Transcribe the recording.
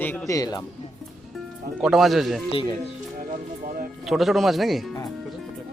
দেখতে এলাম। কটা মাছ হয়েছে? ঠিক আছে। ছোট ছোট মাছ নাকি? হ্যাঁ।